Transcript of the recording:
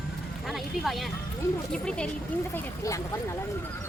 ஆனா இப்படி வா, ஏன் இப்படி தெரியுது? இந்த சைடு. இல்லை, அங்க பாருங்க, நல்லாவே இல்லை.